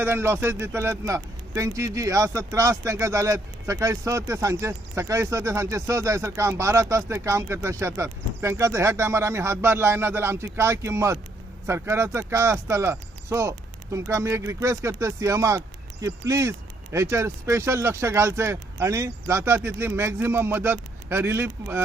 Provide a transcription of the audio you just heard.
आनी लॉसेस दितलेच ना. तेंची जी ह्या आसा त्रास तांकां जाल्यात, सकाळी 6 ते सांजचे, सकाळी 6 ते सांजचे 6 जायसर काम, 12 तास ते काम करतात शेतात. तांकां जर ह्या टायमार आमी हातभार लायना जाल्यार आमची काय किंमत, सरकाराचो काय आसतला? सो तुमकां आमी एक रिक्वेस्ट करता सीएमाक की प्लीज हेचेर स्पेशल लक्ष घालचें आनी जाता तितली मॅक्झिमम मदत ह्या रिलीफ.